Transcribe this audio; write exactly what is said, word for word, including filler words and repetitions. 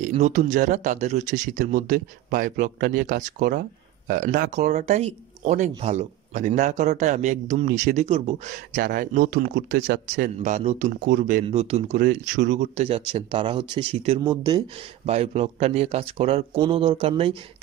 নতুন যারা তাদের হচ্ছে শীতের মধ্যে বায়োফ্লকটা নিয়ে কাজ করা না করাটাই অনেক ভালো, মানে না করাটাই আমি একদম নিষেধই করব। যারা নতুন করতে চাচ্ছেন বা নতুন করবেন, নতুন করে শুরু করতে চাচ্ছেন, তারা হচ্ছে শীতের মধ্যে বায়োফ্লকটা নিয়ে কাজ করার কোনো দরকার নাই।